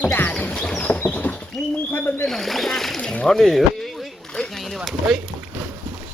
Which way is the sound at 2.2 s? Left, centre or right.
Centre.